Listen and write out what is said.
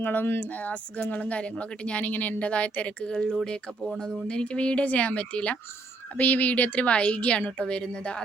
അസുഖങ്ങളും കാര്യങ്ങളൊക്കെ ഇട്ട് ഞാനിങ്ങനെ എന്റേതായ തിരക്കുകളിലൂടെയൊക്കെ പോണത് കൊണ്ട് എനിക്ക് വീഡിയോ ചെയ്യാൻ പറ്റിയില്ല. അപ്പോൾ ഈ വീഡിയോ ഇത്തിരി വൈകിയാണ് കേട്ടോ വരുന്നത്.